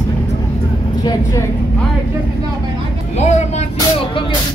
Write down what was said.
Check, check. All right, check this out, man. Laura Montiel, come get.